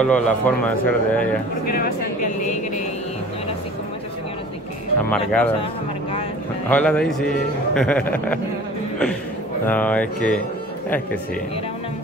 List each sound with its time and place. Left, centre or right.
0.0 s a man's voice: centre
5.1 s a man's voice: centre
6.7 s a man's voice: centre
9.7 s a man's voice: centre